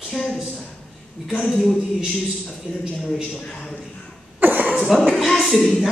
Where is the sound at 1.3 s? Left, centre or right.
Centre.